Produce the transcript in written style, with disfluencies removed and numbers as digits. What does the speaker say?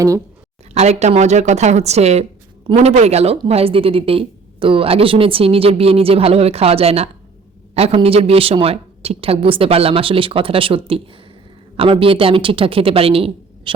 আরেকটা মজার কথা হচ্ছে, মনে পড়ে গেল ভয়েস দিতে দিতেই। তো আগে শুনেছি নিজের বিয়ে নিজে ভালোভাবে খাওয়া যায় না, এখন নিজের বিয়ের সময় ঠিকঠাক বুঝতে পারলাম আসলে কথাটা সত্যি। আমার বিয়েতে আমি ঠিকঠাক খেতে পারিনি।